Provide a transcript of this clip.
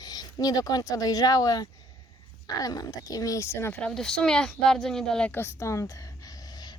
Nie do końca dojrzałe, ale mam takie miejsce naprawdę w sumie bardzo niedaleko stąd.